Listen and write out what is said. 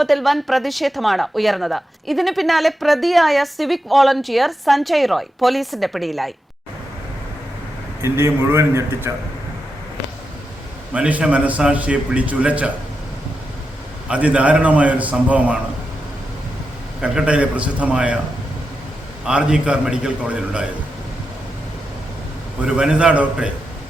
വൻ പ്രതിഷേധമാണ് ഉയർന്നത്. ഇതിനു പിന്നാലെ പ്രതിയായ സിവിക് വോളണ്ടിയർ സഞ്ജയ് റോയ് പോലീസിന്റെ പിടിയിലായി. ഇന്ത്യയെ മുഴുവൻ ഞെട്ടിച്ച, മനുഷ്യ മനസാക്ഷിയെ പിടിച്ചുലച്ച അതിദാരുണമായൊരു സംഭവമാണ് കൽക്കട്ടയിലെ പ്രസിദ്ധമായ ആർജി കാർ മെഡിക്കൽ കോളേജിലുണ്ടായത്. ഒരു വനിതാ ഡോക്ടറെ.